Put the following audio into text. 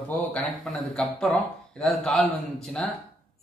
Connect பண்ணதுக்கப்புறம் ஏதாவது கால் வந்துச்சுன்னா.